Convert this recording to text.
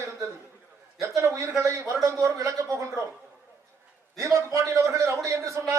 இருந்தது. எத்தனை உயிர்களை வருடந்தோறும் இழக்கப் போகின்றோம். தீபக் பாண்டியன் அவர்களை ரவுடி என்று சொன்னார்.